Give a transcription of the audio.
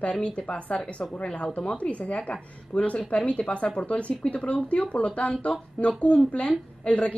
Permite pasar, eso ocurre en las automotrices de acá, porque no se les permite pasar por todo el circuito productivo, por lo tanto no cumplen el requisito.